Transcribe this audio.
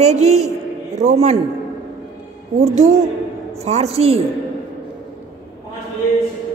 Angrezi Roman, Urdu Farsi.